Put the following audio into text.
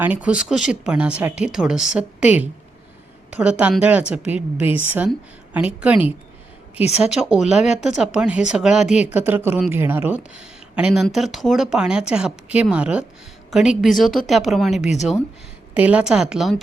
आणि खुसखुशीतपणासाठी थोडंसं तेल, थोडं तांदळाचं पीठ, बेसन आणि कणिक. किसाच्या ओलाव्यातच आपण हे सगळं आधी एकत्र करून घेणार आहोत आणि नंतर थोडं पाण्याचे हपके मारत कणिक भिजवतो त्याप्रमाणे भिजवून तेलाचा हात लावून.